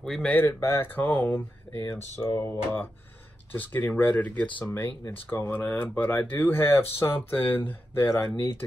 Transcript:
We made it back home, and so just getting ready to get some maintenance going on. But I do have something that I need to